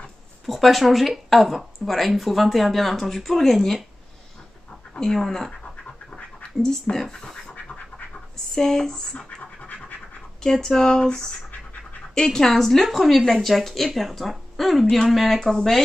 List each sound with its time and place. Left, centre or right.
0.5 s a woman's voice: centre
4.9 s a woman's voice: centre
6.0 s scratch: left
8.5 s a woman's voice: centre
9.4 s scratch: left
10.4 s a woman's voice: centre